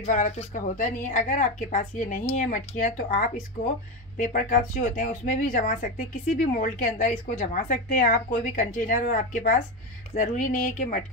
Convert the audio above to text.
वगैरह तो उसका होता नहीं है। अगर आपके पास ये नहीं है मटकियाँ तो आप इसको पेपर कप्स जो होते हैं उसमें भी जमा सकते हैं, किसी भी मोल्ड के अंदर इसको जमा सकते हैं आप। कोई भी कंटेनर हो आपके पास, ज़रूरी नहीं है कि मटका।